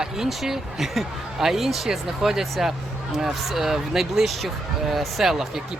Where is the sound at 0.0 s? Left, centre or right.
Centre.